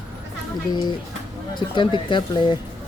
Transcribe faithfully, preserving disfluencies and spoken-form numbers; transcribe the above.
ഇത് chicken tikka play.